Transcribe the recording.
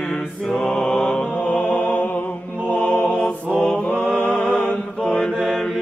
Нам, благословен, хто йде.